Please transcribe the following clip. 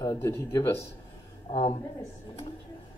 Did he give us?